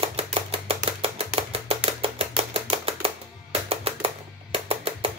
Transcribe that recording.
(no speech)